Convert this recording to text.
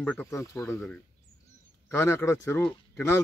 పెట్టొద్దని చూడడం జరిగింది. కానీ అక్కడ చెరువు కెనాల్.